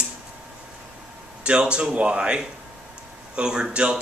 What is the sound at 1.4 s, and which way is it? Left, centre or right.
A man's voice, right.